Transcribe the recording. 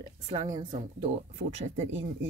Slangen som då fortsätter in i